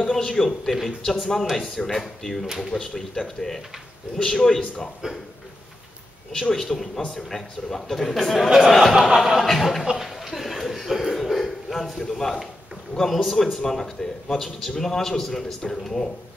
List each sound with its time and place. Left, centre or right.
0.0 s a man's voice: centre
2.4 s speech: centre
2.7 s a man's voice: centre
6.4 s a man's voice: centre
9.8 s a sound: centre
12.9 s a man's voice: centre